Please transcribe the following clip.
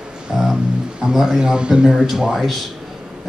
I've been married twice.